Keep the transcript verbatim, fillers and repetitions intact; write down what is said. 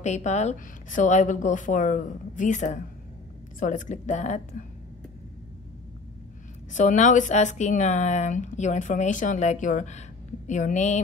PayPal. So I will go for Visa. So let's click that. So now it's asking, uh, your information, like your, your name.